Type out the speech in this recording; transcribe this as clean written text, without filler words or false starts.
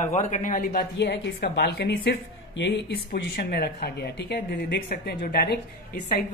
गौर करने वाली बात यह है कि इसका बालकनी सिर्फ यही इस पोजीशन में रखा गया है, ठीक है। देख सकते हैं जो डायरेक्ट इस साइड।